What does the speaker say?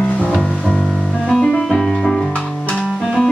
(no speech)